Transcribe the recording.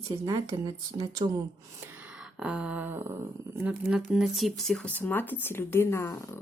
Знаєте, на цій психосоматиці людина.